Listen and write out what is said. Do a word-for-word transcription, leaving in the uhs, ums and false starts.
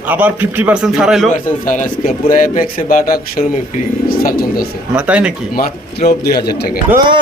আবার fifty percent ছাড় আইলো। পার্সেন্ট স্যার, আজকে পুরো অ্যাপেক্সে বাটা শোরুমে ফ্রি ছাড় চলতেছে। না, তাই নাকি? মাত্র দুই হাজার টাকা।